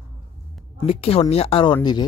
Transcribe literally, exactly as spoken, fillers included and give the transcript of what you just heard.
Nĩ kĩhonia aronire.